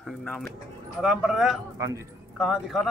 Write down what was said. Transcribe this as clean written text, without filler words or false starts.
नाम। आराम पड़ रहा है? हाँ जी। कहाँ दिखाना?